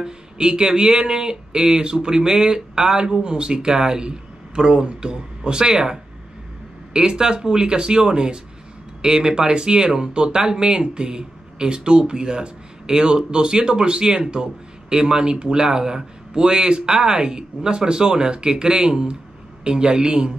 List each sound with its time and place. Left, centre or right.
0.0 s speech: right